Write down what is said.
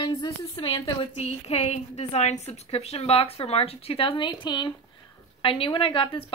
This is Samantha with DEK Design Subscription Box for March of 2018. I knew when I got this